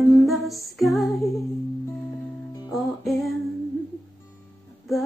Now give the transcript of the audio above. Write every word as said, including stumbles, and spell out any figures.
The sky or in the